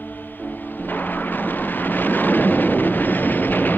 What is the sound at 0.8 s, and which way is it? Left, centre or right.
Vehicle, left.